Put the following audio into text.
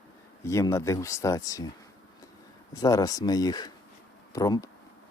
Їм на дегустацію. Зараз ми їх.